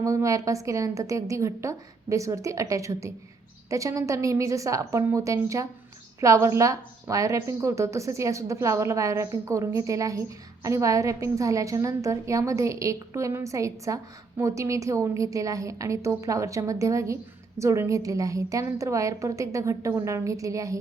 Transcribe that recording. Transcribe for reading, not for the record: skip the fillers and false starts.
मधून wire pass केल्यानंतर ते अगदी घट्ट बेसवरती अटॅच होते. त्याच्यानंतर नेहमी जसं आपण मोत्यांच्या फ्लावरला वायर रॅपिंग करतो तसंच यासुद्धा फ्लावरला वायर रॅपिंग करून घेतलेलं आहे. आणि वायर रॅपिंग झाल्याच्या नंतर यामध्ये एक 2 mm साईजचा मोती मी इथे ओवून घेतलेला आहे आणि तो फ्लावरच्या मध्यभागी जोडून घेतलेला आहे. त्यानंतर वायर परत एकदा घट्ट गुंडाळून घेतलेली आहे.